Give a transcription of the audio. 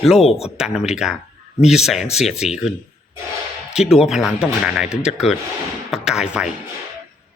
โล่กัปตันอเมริกา มีแสงเสียดสีขึ้น คิดดูว่าพลังต้องขนาดไหนถึงจะเกิดประกายไฟ